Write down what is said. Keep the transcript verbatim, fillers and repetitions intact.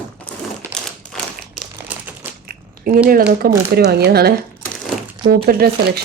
ഇങ്ങനെയുള്ളതൊക്കെ മൂപ്പര് വാങ്ങിയതാണ്, മൂപ്പരുടെ സെലക്ഷൻ.